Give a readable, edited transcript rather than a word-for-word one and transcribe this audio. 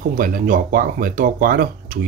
Không phải là nhỏ quá, không phải to quá đâu, chủ.